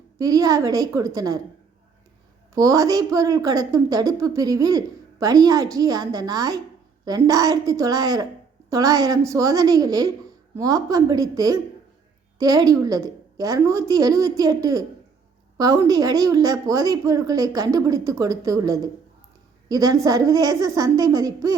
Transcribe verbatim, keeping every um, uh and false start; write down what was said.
பிரியாவிடை கொடுத்தனர். போதைப் பொருள் கடத்தும் தடுப்பு பிரிவில் பணியாற்றிய அந்த நாய் ரெண்டாயிரத்தி தொள்ளாயிரம் தொள்ளாயிரம் சோதனைகளில் மோப்பம் பிடித்து தேடியுள்ளது. இரநூத்தி எழுபத்தி எட்டு பவுண்டு எடையுள்ள போதைப் பொருட்களை கண்டுபிடித்து கொடுத்து உள்ளது. இதன் சர்வதேச சந்தை மதிப்பு.